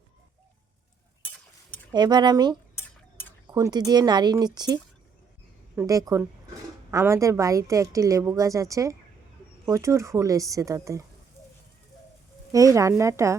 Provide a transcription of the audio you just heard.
এবার আমি খুন্তি দিয়ে নাড়িয়ে নিচ্ছি। দেখুন, আমাদের বাড়িতে একটি লেবু গাছ আছে, প্রচুর ফুল এসছে তাতে। এই রান্নাটা।